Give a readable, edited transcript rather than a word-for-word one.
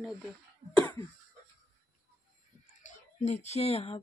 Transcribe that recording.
देखिए यहाँ।